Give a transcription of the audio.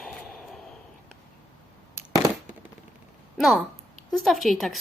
No, zostawcie i tak.